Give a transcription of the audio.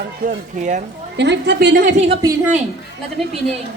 เครื่องเขียน เดี๋ยวให้ถ้าปีนต้องให้พี่เขาปีนให้ เราจะไม่ปีนเอง